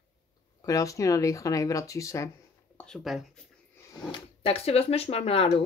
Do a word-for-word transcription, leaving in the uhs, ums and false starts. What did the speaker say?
Krásně nadýchaný, vrací se. Super. Tak si vezmeš marmeládu.